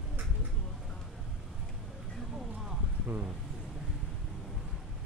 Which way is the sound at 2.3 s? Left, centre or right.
Centre.